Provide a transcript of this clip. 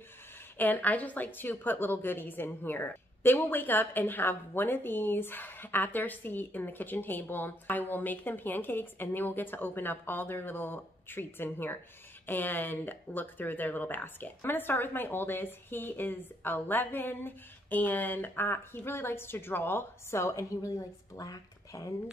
And I just like to put little goodies in here. They will wake up and have one of these at their seat in the kitchen table. I will make them pancakes and they will get to open up all their little treats in here and look through their little basket. I'm gonna start with my oldest. He is 11 and he really likes to draw. And he really likes black pens.